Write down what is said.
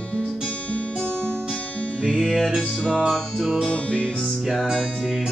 Ler du svagt och viskar till.